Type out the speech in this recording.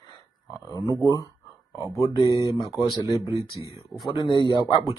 Onugwo ọ bụdị maka celebrity, ụfọdụ na-eyi akwa.